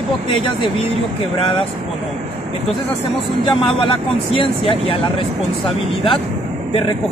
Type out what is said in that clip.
Botellas de vidrio quebradas o no. Entonces hacemos un llamado a la conciencia y a la responsabilidad de recoger.